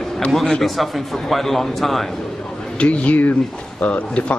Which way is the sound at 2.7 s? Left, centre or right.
Left.